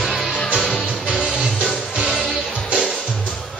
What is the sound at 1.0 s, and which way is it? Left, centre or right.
Music, centre.